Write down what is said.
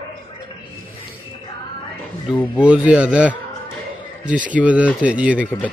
धूप बहुत ज़्यादा है, जिसकी वजह से ये देखे।